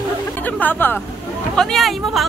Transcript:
좀 봐봐. 건우야, 이모 봐봐.